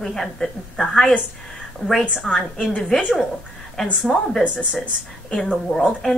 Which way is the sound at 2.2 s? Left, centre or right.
Centre.